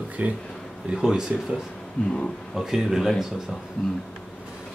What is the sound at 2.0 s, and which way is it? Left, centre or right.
Speech, centre.